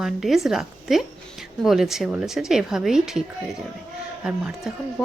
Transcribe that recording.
Days রাখতে বলেছে যে এভাবেই ঠিক হয়ে যাবে। আর মার তো এখন।